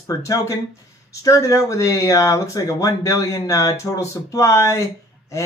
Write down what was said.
Per token. Started out with a, looks like a 1 billion total supply.